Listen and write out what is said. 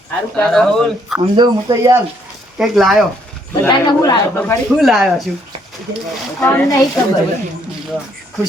રાહુલ. સમજો, હું તો યાર કંઈક લાયો. બધાને હું લાવ્યો તો ખરી? શું લાયો છું? આમ નહીં ખબર.